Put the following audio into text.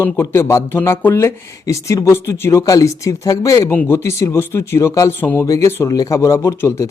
করতে বাধ্য না করলে স্থির বস্তু চিরকাল স্থির থাকবে এবং গতিশীল বস্তু চিরকাল সমবেগে সরলরেখা বরাবর চলতে।